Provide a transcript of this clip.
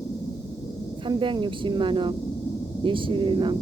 360만억 21만.